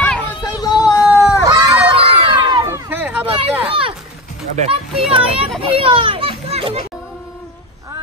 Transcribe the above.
Everyone say lower! Okay, how about that? FBI, FBI!